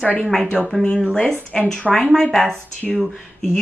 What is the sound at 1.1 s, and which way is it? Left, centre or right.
Speech, centre.